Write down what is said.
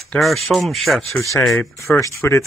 There are some chefs who say first put it